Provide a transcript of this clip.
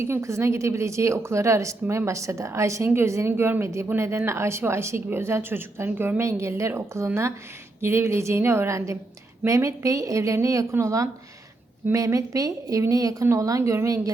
Gün kızına gidebileceği okulları araştırmaya başladı. Ayşe'nin gözlerinin görmediği, bu nedenle Ayşe ve Ayşe gibi özel çocukların görme engelliler okuluna gidebileceğini öğrendi. Mehmet Bey evine yakın olan görme engelli.